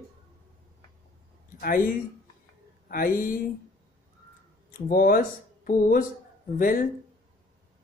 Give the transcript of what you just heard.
I was pose well.